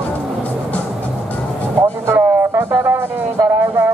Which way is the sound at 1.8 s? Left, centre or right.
Right.